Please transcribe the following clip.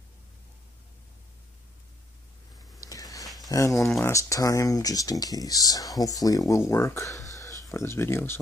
And one last time, just in case. Hopefully it will work for this video.